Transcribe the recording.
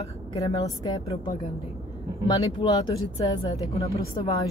Kremelské propagandy. Manipulátoři CZ, jako naprosto vážně.